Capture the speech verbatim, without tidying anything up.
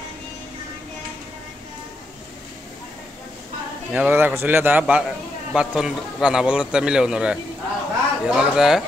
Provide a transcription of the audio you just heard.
Iyan olode Kosoliya da baton rana bolode mileunore. Iyan olode.